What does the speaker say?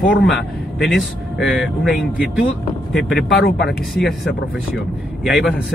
Forma tenés una inquietud, te preparo para que sigas esa profesión. Y ahí vas a ser.